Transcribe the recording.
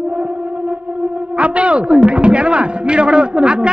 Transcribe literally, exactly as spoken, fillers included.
అబ్బో ఎదవా, ఈడొకడు. అక్క.